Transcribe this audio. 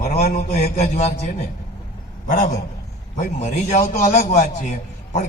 મરવાનું તો એક જ વાર છે ને, બરાબર? ભાઈ, મરી જાવ તો અલગ વાત છે, પણ.